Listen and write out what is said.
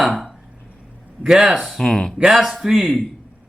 Gas, gas free.